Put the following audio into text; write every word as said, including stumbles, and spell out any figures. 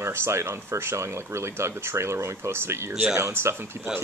Our site on First Showing like really dug the trailer when we posted it years Yeah. ago and stuff, and people Yeah.